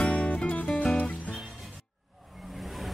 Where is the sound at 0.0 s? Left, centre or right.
Left.